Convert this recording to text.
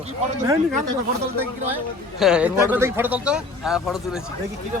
হ্যাঁ, ফটো তুলতে। হ্যাঁ, ফটো তুলেছি। দেখি।